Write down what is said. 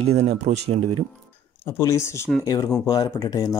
തന്നെ അപ്രോച്ച് ചെയ്യേണ്ടി വരും. അപ്പോൾ ഈ സെഷൻ ഏവർക്കും ഉപകാരപ്പെടട്ടെ എന്ന്.